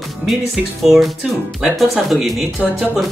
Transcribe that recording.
Mini 642. Laptop satu ini cocok untuk